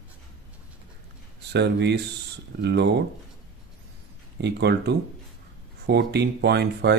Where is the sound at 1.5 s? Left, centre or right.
Right.